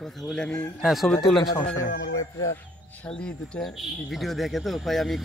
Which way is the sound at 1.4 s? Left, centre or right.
Left.